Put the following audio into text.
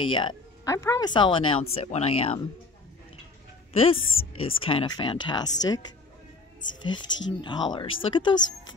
Yet. I promise I'll announce it when I am. This is kind of fantastic. It's $15. Look at those.